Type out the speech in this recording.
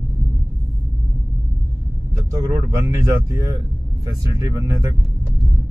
जब तक रोड बन नहीं जाती है, फैसिलिटी बनने तक।